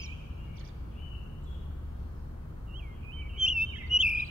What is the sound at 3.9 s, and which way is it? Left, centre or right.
Bird vocalization, right.